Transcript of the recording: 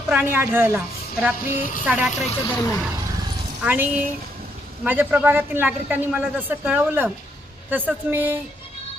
प्राणी आढळला रात्री 11:30च्या दरम्यान आणि माझ्या प्रभागातील नागरिकांनी मला जसं कळवलं तसंच मी.